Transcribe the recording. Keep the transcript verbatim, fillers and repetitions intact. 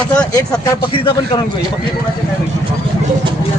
एक सत्कार बकरीचा पण करून घेऊ. बकरी कोणाची काय माहिती?